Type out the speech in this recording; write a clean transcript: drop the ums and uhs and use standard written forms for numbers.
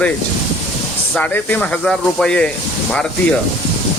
3500 रुपये भारतीय.